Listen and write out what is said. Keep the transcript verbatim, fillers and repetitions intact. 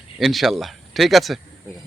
ইনশাল্লাহ, ঠিক আছে।